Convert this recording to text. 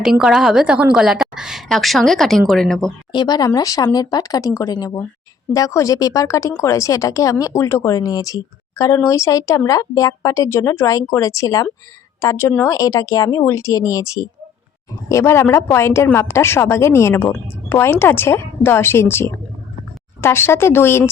Cutting করা হবে তখন গলাটা একসঙ্গে কাটিং করে নেব। এবার আমরা সামনের পার্ট কাটিং করে নেব। দেখো যে পেপার কাটিং করেছি এটাকে আমি উল্টো করে নিয়েছি, কারণ ওই সাইডটা আমরা ব্যাক পার্টের জন্য ড্রয়িং করেছিলাম, তার জন্য এটাকে আমি উল্টিয়ে নিয়েছি। এবার আমরা পয়েন্টের মাপটা সব আগে নিয়ে নেব। পয়েন্ট আছে 10 ইঞ্চি, তার সাথে 2 ইঞ্চি।